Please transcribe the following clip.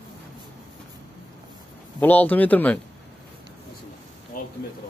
Bular 6 metrmi? 6 metr.